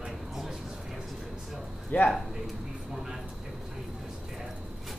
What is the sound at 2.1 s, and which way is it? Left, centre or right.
Chopping, centre.